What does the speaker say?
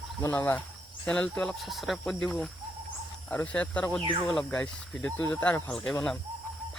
বনাবা। চেনেলটো অলপ ছাবস্ক্ৰাইব কৰি দিব আৰু শ্বেয়াৰ কৰি দিব অলপ গাইছ, ভিডিঅ'টো যাতে আৰু ভালকৈ বনাম।